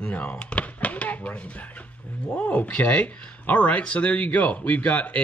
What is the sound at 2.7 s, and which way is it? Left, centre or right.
Speech, left.